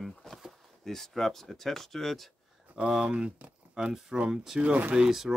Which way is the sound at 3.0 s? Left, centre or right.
Right.